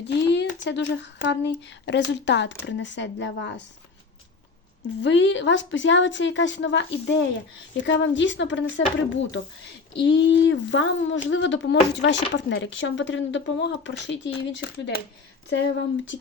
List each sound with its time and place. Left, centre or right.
0.0 s a sound: left
0.6 s speech: left
5.0 s speech: left